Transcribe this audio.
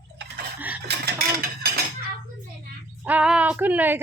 เอาขึ้นเลย